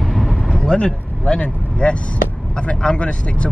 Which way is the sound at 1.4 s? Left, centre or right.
Left.